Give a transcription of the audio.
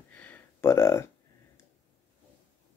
But